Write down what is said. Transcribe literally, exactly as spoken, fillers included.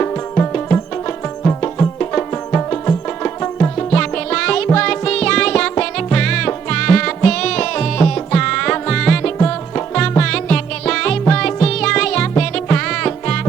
একলাই বসিয়া আছেন খাঙ্কাতে দামান গো, দামান একলাই বসিয়া আছেন খাঙ্কা।